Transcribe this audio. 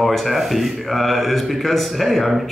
Always happy is because, hey, I'm